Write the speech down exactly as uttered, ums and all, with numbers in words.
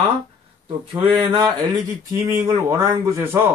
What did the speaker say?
또 교회나 엘이디 dimming을 원하는 곳에서.